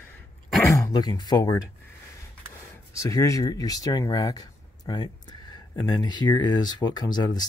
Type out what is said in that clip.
Looking forward. So here's your steering rack, right? And then here is what comes out of the